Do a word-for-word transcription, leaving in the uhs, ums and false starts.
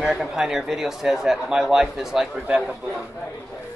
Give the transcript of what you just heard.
American Pioneer Video says that my wife is like Rebecca Boone.